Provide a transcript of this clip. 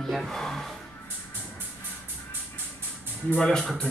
Не валяшка-то.